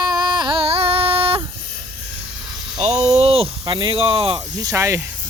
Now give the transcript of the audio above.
โอ้คันนี้ก็พี่ชัย